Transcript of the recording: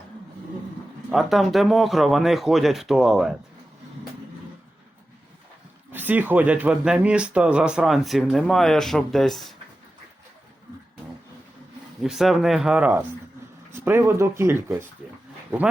А там, де мокро, вони ходять в туалет. Всі ходять в одне місто, засранців немає, щоб десь. І все в них гаразд. З приводу кількості. У